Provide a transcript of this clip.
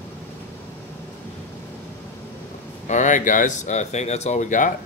All right, guys, I think that's all we got.